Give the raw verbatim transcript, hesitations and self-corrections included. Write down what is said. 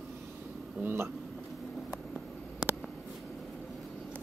Na.